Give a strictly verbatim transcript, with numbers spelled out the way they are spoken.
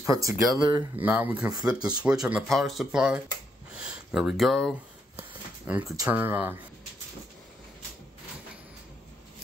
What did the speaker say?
Put together. Now we can flip the switch on the power supply. There we go. And we can turn it on.